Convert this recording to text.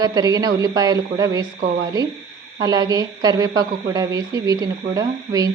తరిగిన ఉల్లిపాయలు కూడా వేసుకోవాలి. అలాగే కరివేపాకు కూడా వేసి వీటిని కూడా.